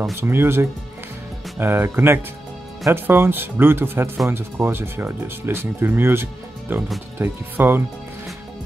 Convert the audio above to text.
On some music. Connect headphones, Bluetooth headphones of course, if you are just listening to the music, don't want to take your phone.